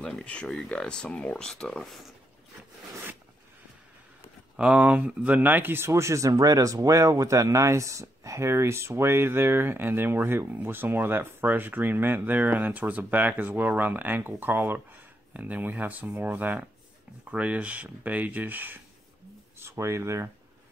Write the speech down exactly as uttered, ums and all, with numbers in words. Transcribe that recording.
Let me show you guys some more stuff. Um, the Nike swooshes in red as well with that nice hairy suede there, and then we're hit with some more of that fresh green mint there, and then towards the back as well around the ankle collar, and then we have some more of that grayish beigeish suede there.